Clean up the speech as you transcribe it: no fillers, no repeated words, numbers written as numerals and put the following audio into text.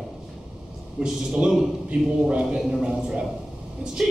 Which is just aluminum. People will wrap it in their Reynolds wrap. It's cheap.